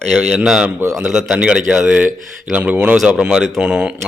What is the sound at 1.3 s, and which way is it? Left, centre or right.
Speech, centre.